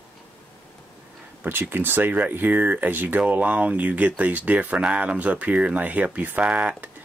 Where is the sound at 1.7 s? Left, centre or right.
Right.